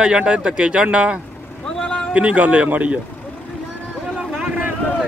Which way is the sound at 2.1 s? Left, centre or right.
Centre.